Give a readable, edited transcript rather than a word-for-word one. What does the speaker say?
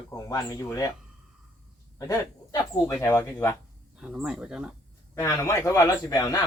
ของบ้านไม่อยู่แล้ว ไปเถอะจับคู่ไปใส่วะกินวะ หาหน่อไม้บ่เจ้านะ ไปหาหน่อไม้เขาว่าเราสิไปเอาน้ำ